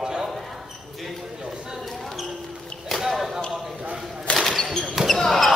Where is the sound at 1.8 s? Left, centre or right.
Centre.